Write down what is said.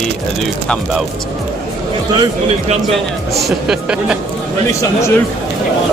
A new cam belt? I do, I need a cam belt. I need some Juke.